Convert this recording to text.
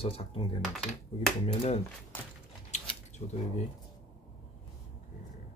작동되는지 여기 보면은 저도 여기.